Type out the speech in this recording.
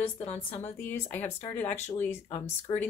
That on some of these, I have started actually skirting.